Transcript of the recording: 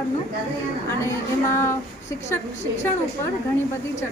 અને એમાં શિક્ષણ ઉપર ઘણી બધી.